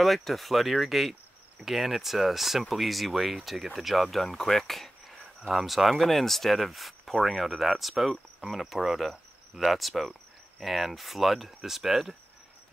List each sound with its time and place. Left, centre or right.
0.0 s speech: centre